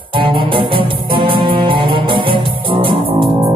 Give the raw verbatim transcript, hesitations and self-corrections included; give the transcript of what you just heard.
(no speech)